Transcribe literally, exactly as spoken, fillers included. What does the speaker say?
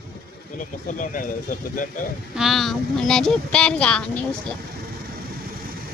ముసల్లో ఉన్నాడు కదా సార్ ప్రెసిడెంట్. ఆ, మొన్న చెప్పారుగా న్యూస్లో.